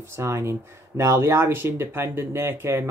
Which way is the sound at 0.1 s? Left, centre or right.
Right.